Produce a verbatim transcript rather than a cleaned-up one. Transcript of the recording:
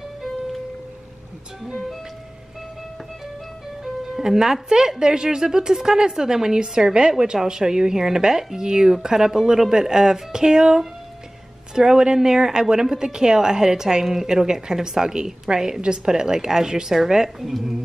And that's it. There's your Zuppa Toscana. So then when you serve it, which I'll show you here in a bit, you cut up a little bit of kale, throw it in there. I wouldn't put the kale ahead of time. It'll get kind of soggy, right? Just put it like as you serve it. Mm-hmm.